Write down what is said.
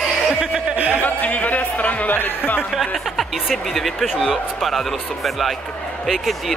Infatti mi pare strano dalle bande. Se il video vi è piaciuto sparatelo sto bel like. E che dire.